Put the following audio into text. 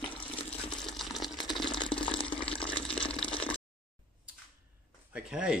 Okay,